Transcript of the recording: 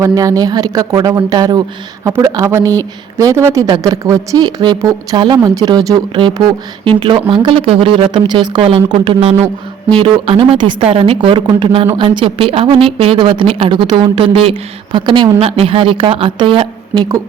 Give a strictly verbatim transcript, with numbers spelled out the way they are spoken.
లావణ్య, నిహారిక కూడా ఉంటారు. అప్పుడు అవని వేదవతి దగ్గరకు వచ్చి, రేపు చాలా మంచి రోజు, రేపు ఇంట్లో మంగళగౌరి వ్రతం చేసుకోవాలనుకుంటున్నాను, మీరు అనుమతిస్తారని కోరుకుంటున్నాను అని చెప్పి అవని వేదవతిని అడుగుతూ ఉంటుంది. పక్కనే ఉన్న నిహారిక, అత్తయ్య నీకు